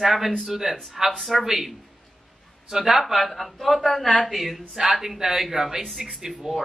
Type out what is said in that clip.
7 students have surveyed. So, dapat ang total natin sa ating diagram ay 64.